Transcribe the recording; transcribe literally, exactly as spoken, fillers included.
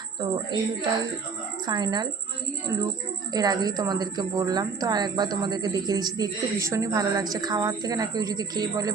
তো এইটাই final look, এর আগেই তোমাদেরকে বললাম। তো আর একবার তোমাদেরকে দেখিয়ে দিচ্ছি, দেখতে ভীষণই ভালো লাগছে। খাওয়ার থেকে না কেউ যদি খেয়ে বলে।